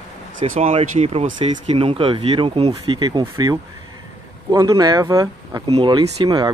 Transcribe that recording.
Isso é só um alertinho aí pra vocês que nunca viram como fica aí com frio. Quando neva, acumula ali em cima.